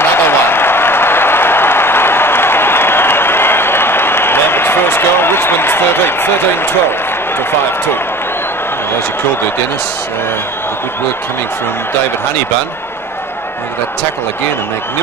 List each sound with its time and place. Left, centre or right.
0.0 s applause: left